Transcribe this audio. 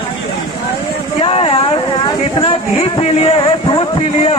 क्या यार, इतना घी पी लिए हो, दूध पी लिए।